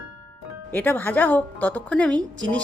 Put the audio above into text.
এটা ভাজা হোক, ততক্ষণে আমি চিনি।